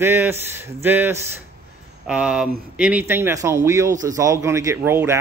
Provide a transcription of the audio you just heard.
This, anything that's on wheels is all going to get rolled out.